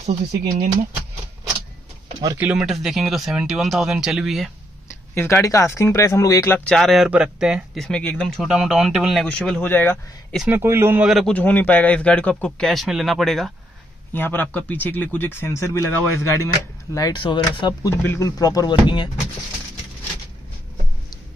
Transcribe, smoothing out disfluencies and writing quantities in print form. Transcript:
100 CC के engine में। और किलोमीटर्स देखेंगे तो 71,000 चली हुई है। इस गाड़ी का आस्किंग प्राइस हम लोग 1,04,000 रुपये रखते हैं, जिसमें कि एकदम छोटा मोटा on table negotiable हो जाएगा। इसमें कोई लोन वगैरह कुछ हो नहीं पाएगा, इस गाड़ी को आपको कैश में लेना पड़ेगा। यहाँ पर आपका पीछे के लिए कुछ एक सेंसर भी लगा हुआ है इस गाड़ी में, लाइट्स वगैरह सब कुछ बिल्कुल प्रॉपर वर्किंग है।